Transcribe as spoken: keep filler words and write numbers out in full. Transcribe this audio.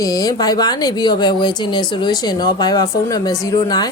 ရင် Viber နေပြီးတော့ပဲဝယ်ချင်တယ်ဆိုလို့ရှိရင်တော့ Viber ဖုန်းနံပါတ်သုညကိုး